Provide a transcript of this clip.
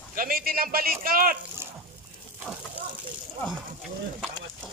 Gamitin ang balikat!